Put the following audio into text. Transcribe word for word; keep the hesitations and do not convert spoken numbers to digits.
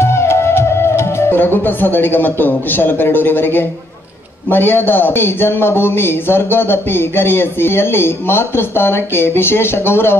ರಘುಪ್ರಸಾದ್ ಅಡಿಗ ಮತ್ತು ಕುಶಾಲ ಪೆರ್ಡೂರು ಇವರಿಗೆ ಮರ್ಯಾದ ಜನ್ಮಭೂಮಿ ಸ್ವರ್ಗದಪಿ ಗರಿಯಸಿಯಲ್ಲಿ ಮಾತೃಸ್ಥಾನಕ್ಕೆ ವಿಶೇಷ ಗೌರವ.